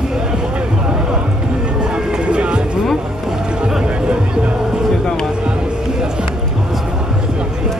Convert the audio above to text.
嗯？听得到吗？